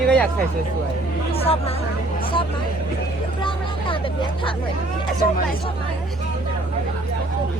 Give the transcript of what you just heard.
พี่ก็อยากใส่สวย ชอบไหมชอบไหมรูปร่างหน้าตาแบบเนี้ยถามหน่อยพี่ชอบไหมชอบไหม